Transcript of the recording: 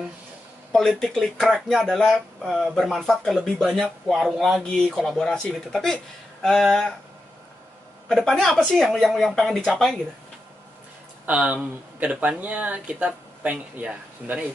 Politically correct-nya adalah bermanfaat ke lebih banyak warung lagi, kolaborasi gitu. Tapi kedepannya apa sih yang pengen dicapai gitu? Kedepannya kita pengen ya sebenarnya.